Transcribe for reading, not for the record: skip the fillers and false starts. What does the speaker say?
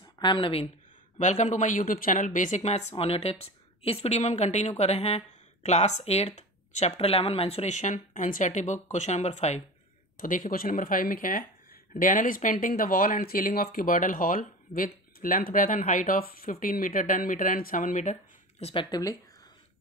I am Naveen. Welcome to my YouTube channel Basic Maths on your tips. इस video में हम continue कर रहे हैं class 8th chapter 11 mensuration NCERT book question number 5। तो देखिए question number 5 में क्या है। Daniel is painting the wall and ceiling of cuboidal hall with length, breadth and height of 15 metre, 10 metre and 7 metre respectively.